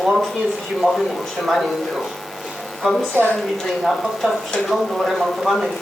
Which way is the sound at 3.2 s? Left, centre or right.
Right.